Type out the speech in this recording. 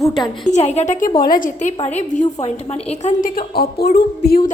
ভুটান। এই জায়গাটাকে বলা যেতেই পারে ভিউ পয়েন্ট, মানে এখান থেকে অপরূপ ভিউ।